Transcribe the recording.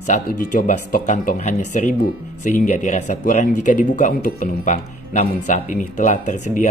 Saat uji coba stok kantong hanya 1.000, sehingga dirasa kurang jika dibuka untuk penumpang. Namun saat ini telah tersedia.